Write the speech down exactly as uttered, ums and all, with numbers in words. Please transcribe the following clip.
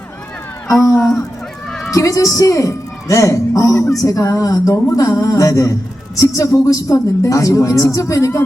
아, 김희재 씨. 네. 아, 제가 너무나 네네. 직접 보고 싶었는데 아, 정말요? 이렇게 직접 뵈니까.